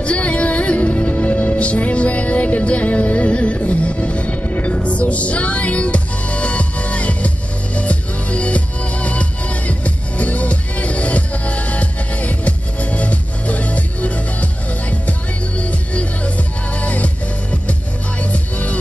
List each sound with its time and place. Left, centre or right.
0.0 s music: left
4.6 s music: left